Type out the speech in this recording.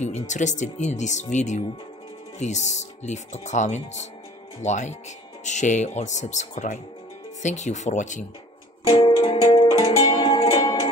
You interested in this video, please leave a comment, like, share or subscribe. Thank you for watching.